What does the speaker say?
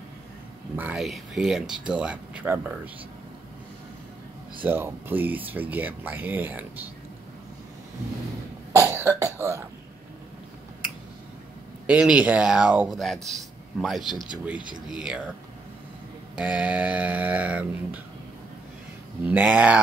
My hands still have tremors, so please forgive my hands. Anyhow, that's my situation here. And now.